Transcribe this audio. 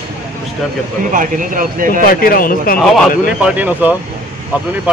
Step घेतलो. पार्टीनूच रावतले? Party रावनूच काम. हांव अजुनूय पार्टीन आसा, अजुनूय.